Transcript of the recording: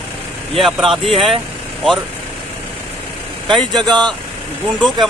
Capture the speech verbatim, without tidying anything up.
ये अपराधी हैं और कई जगह गुंडों के।